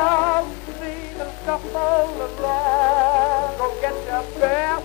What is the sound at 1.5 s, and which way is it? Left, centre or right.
Music, centre.